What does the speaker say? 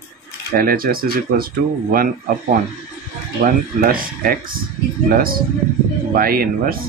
LHS is equals to 1 upon 1 plus x plus y inverse.